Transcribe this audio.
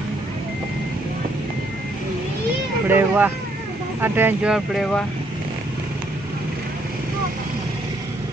Blewah. Ada yang jual blewah.